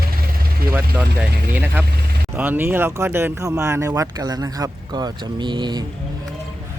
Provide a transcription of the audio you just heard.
ที่วัดดอนใหญ่แห่งนี้นะครับ ตอนนี้เราก็เดินเข้ามาในวัดกันแล้วนะครับ ก็จะมี